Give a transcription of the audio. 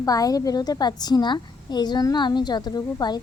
বাইরে বেরোতে পারছি না, এই জন্য আমি যতটুকু পারি।